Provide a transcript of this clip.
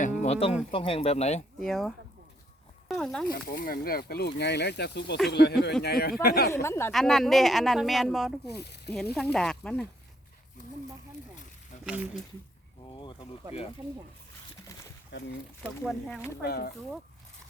หมอต้องแห้งแบบไหน เดี๋ยว นั่น ผมนั่นเลือกแต่ลูกไงแล้วจะสุกบ่สุกเลยให้ด้วยไง ฟังนี่มันน่ะ อันนั้นเด้อันนั้นแมนบ่ทุกคนเห็นทั้งดากมันน่ะ มันบ่ทันแห้ง โอ้ต้องดูเกลือ มันทันแห้ง กัน ก็ควรแห้งมันค่อยสิสุก